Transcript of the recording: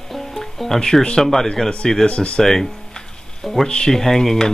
I'm sure somebody's going to see this and say, what's she hanging in